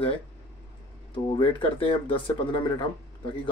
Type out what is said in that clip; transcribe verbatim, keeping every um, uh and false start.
जाए। तो वेट करते हैं अब दस से पंद्रह मिनट हम, ताकि।